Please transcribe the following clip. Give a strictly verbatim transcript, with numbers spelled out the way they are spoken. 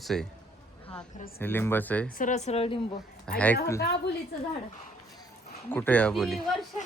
आहे. हा, खरंच. हे लिंबाचं आहे. सरळ सरळ लिंब. ह्या एक काबुलीचं झाड. कुठे आहे अबोली? वर्ष.